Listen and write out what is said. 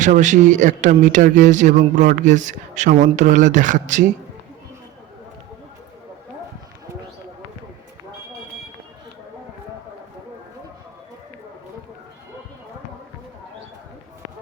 পাশাপাশি একটা metre gauge এবং ব্রড গেজ সমান্তরালে দেখাচ্ছি।